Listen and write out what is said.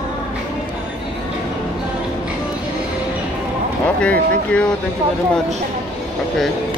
Okay, thank you. Thank you very much. Okay.